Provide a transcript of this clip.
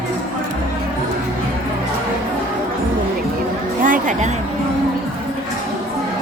มุมอย่างนี้นะ ได้ค่ะได้